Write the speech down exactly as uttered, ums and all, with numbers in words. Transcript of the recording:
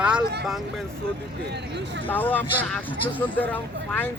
Gulf ভাঙবেন সৌদিতে, তাও আপনার আটশো দেড়হাম ফাইন।